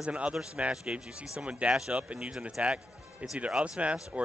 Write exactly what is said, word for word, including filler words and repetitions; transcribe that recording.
In other Smash games, you see someone dash up and use an attack. It's either up smash or